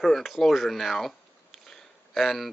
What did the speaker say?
Her enclosure now, and